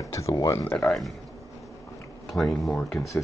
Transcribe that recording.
To the one that I'm playing more consistently.